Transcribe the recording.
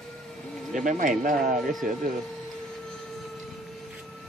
Dia main-main lah, biasa tu.